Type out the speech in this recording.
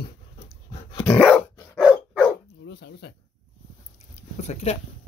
うるさい、うるさい。うるさい、嫌い。